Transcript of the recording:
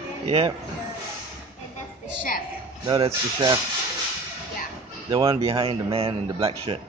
Yep. And that's the chef. No, that's the chef. Yeah. The one behind the man in the black shirt.